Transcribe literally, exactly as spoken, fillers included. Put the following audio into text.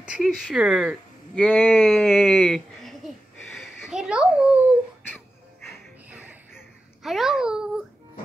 T-shirt. Yay! Hello. Hello.